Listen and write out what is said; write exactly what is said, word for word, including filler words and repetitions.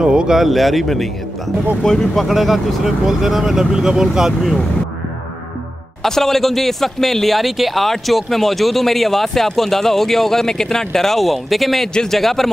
होगा, लियारी में नहीं है इतना। को कोई भी पकड़ेगा तो सिर्फ बोल देना मैं नबील गबोल का आदमी हूँ। अस्सलाम वालेकुम जी, इस वक्त मैं लियारी के आठ चौक में मौजूद हूँ। मेरी आवाज़ से आपको अंदाज़ा हो गया होगा मैं कितना डरा हुआ हूँ। देखिए, मैं जिस जगह पर।